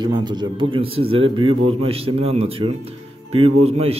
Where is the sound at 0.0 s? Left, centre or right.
Centre.